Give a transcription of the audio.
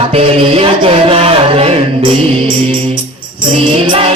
తెలియగరారండి. Shri.